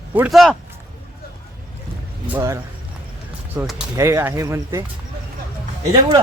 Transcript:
पुढचं. बरं, सो हे आहे म्हणते याच्या पुढं.